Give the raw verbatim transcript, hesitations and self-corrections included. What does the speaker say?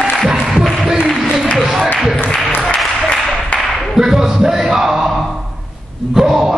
That put things in perspective. Because they are God.